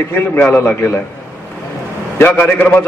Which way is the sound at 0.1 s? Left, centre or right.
Left.